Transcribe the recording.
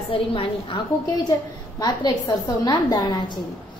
શરીરમાં આની આંખો કેવી છે? માત્ર એક સરસવના દાણા છે.